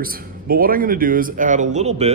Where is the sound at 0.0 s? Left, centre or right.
Right.